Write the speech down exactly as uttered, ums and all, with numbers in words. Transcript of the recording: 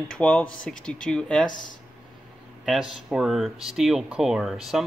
twelve sixty-two S, S for steel core. Some